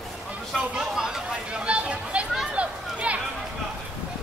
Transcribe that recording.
Als we zo doorgaan, dan ga je ermee stoppen.